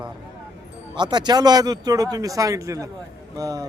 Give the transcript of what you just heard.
आता चालू आहे दूध थोडं तुम्ही सांगितलेलं. बर.